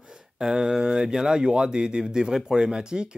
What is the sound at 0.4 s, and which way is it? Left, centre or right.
Speech, centre.